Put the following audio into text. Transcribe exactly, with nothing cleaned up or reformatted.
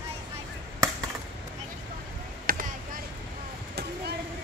I, I, I, I got it. Yeah, I got it. Uh, I got it.